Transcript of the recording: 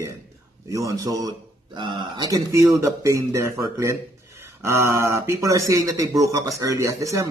Yun. So, I can feel the pain there for Clint. People are saying that they broke up as early as December.